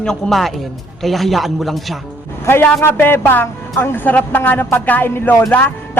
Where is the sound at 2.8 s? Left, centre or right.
Left.